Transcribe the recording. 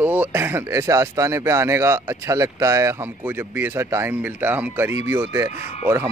तो ऐसे आस्थाने पे आने का अच्छा लगता है हमको, जब भी ऐसा टाइम मिलता है, हम करीबी होते हैं और हम।